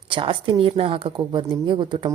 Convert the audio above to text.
ಜಾಸ್ತಿ ನೀರನ್ನ ಹಾಕಕ್ಕೆ ಹೋಗ್ಬಾರ್ದು, ನಿಮಗೆ ಗೊತ್ತು.